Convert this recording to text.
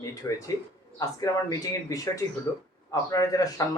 Meet হয়েছি। আজকের আমার মিটিংয়ের বিষয়টি হলো, আপনারা যারা।